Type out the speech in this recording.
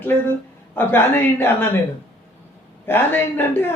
లేదు, ఆ ఫ్యాన్ వేయండి అన్నా నేను. ఫ్యాన్ వేయండి అంటే.